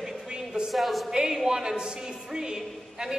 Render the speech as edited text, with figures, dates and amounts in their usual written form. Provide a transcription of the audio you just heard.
Between the cells A1 and C3, and